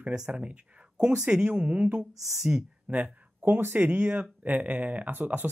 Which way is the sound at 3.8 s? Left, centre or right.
Right.